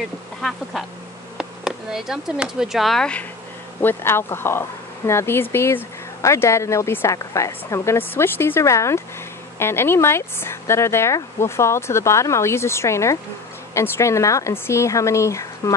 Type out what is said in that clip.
Half a cup. And I dumped them into a jar with alcohol. Now these bees are dead and they'll be sacrificed. Now I'm going to swish these around, and any mites that are there will fall to the bottom. I'll use a strainer and strain them out and see how many